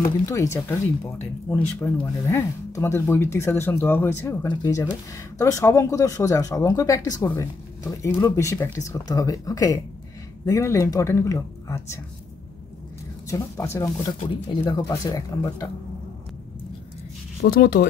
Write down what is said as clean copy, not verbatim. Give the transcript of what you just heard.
কিন্তু এই চ্যাপ্টারের ইম্পর্টেন্ট 19.1-এর। হ্যাঁ, তোমাদের বইভিত্তিক সাজেশন দেওয়া হয়েছে, ওখানে পেয়ে যাবে। তবে সব অঙ্ক তো সোজা, সব অঙ্কই প্র্যাকটিস করবে, তবে এগুলো বেশি প্র্যাকটিস করতে হবে। ওকে, দেখে নিলে ইম্পর্টেন্টগুলো। আচ্ছা চলো পাঁচের অঙ্কটা করি। এই যে দেখো পাঁচের 1 নম্বরটা। প্রথমত